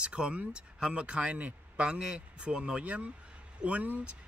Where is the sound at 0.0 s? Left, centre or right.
Right.